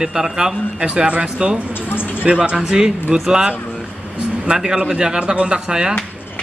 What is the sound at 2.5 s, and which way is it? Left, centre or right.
Speech, centre.